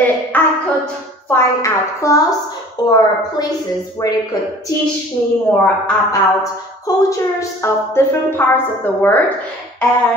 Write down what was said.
I could find out clubs or places where they could teach me more about cultures of different parts of the world. And